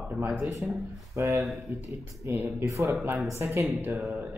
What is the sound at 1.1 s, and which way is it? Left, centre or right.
Speech, right.